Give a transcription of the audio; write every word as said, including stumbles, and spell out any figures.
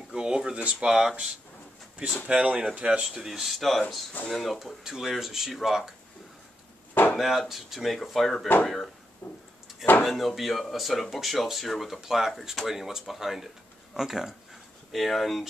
Go over this box, piece of paneling attached to these studs, and then they'll put two layers of sheetrock on that to, to make a fire barrier. And then there'll be a, a set of bookshelves here with a plaque explaining what's behind it. Okay. And